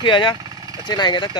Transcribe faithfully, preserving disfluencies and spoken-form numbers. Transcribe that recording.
Kia nhá. Ở trên này người ta.